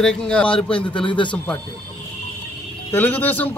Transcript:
వ్యతిరేకంగా మారిపోయింది తెలుగుదేశం పార్టీ. తెలుగుదేశం.